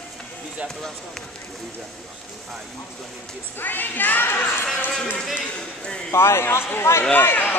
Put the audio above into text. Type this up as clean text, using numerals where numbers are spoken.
He's after Roscoe? Yeah, he's after Roscoe. All right, you need to go ahead and get swept. Fight. Yeah.